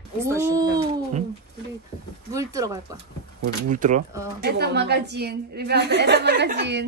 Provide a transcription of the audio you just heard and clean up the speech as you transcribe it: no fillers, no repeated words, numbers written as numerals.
오, 우리 물 들어갈 거야. 물 들어? Это магазин, ребята, это магазин.